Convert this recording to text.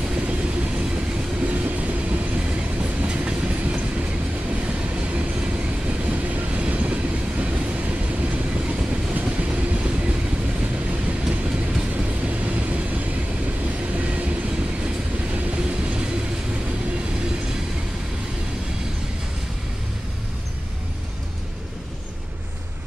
(no speech)